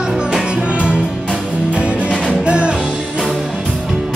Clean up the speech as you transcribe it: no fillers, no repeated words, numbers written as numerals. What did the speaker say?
Maybe I love you.